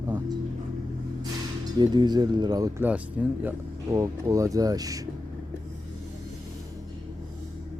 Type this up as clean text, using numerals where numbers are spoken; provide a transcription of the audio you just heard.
Ha. 750 liralık lastiğin olacağı iş.